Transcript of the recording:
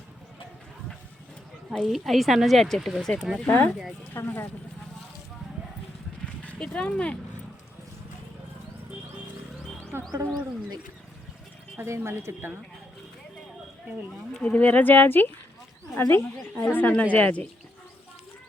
అవి సన్నజాజి చెట్టు కదా సీతమ్మత్త. ఇట్రా అమ్మాయి, అక్కడ కూడా ఉంది. అదే మళ్ళీ చెట్టా? ఇది విరజాజి, అది సన్నజాజి.